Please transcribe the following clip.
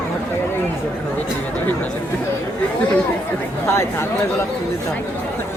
ভাই থাকলে গোলাপ ফুল দিতাম।